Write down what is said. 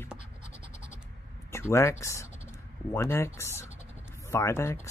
2X, 1X, 5X.